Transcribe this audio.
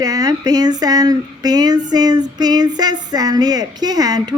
ပင်ဆက်ဆံလျက် ဖြစ်ဟန်ထူး။